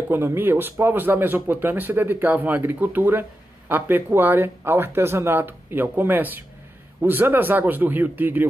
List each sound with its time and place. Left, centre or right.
0.1 s speech: right